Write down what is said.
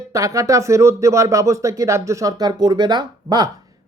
টাকাটা ফেরত দেওয়ার ব্যবস্থা কি রাজ্য সরকার করবে না? বা